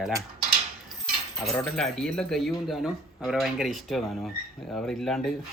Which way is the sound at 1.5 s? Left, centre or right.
Centre.